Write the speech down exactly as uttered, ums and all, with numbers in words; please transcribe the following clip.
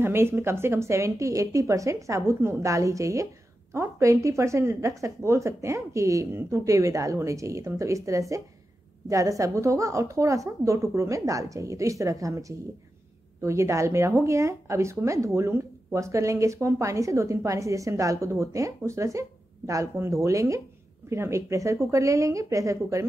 हमें इसमें कम से कम seventy eighty percent साबुत दाल ही चाहिए और ट्वेंटी परसेंट रख सक बोल सकते हैं कि टूटे हुए दाल होने चाहिए। तो मतलब इस तरह से ज़्यादा साबुत होगा और थोड़ा सा दो टुकड़ों में दाल चाहिए, तो इस तरह का हमें चाहिए। तो ये दाल मेरा हो गया है। अब इसको मैं धो लूँगी, वॉश कर लेंगे इसको हम पानी से, दो तीन पानी से जैसे हम दाल को धोते हैं उस तरह से दाल को हम धो लेंगे। फिर हम एक प्रेशर कुकर ले लेंगे। प्रेशर कुकर में।